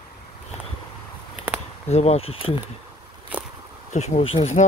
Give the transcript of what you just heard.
Zobaczyć, czy coś można znaleźć.